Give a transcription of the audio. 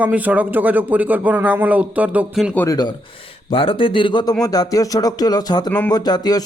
সড়ক যোগাযোগ পরিকল্পনার নাম হলো উত্তর দক্ষিণ করিডোর। ভারতের দীর্ঘতম জাতীয় সড়কটি হলো 7 নম্বর জাতীয়।